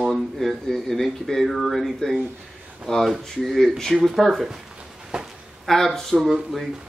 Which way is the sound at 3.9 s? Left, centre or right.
Centre.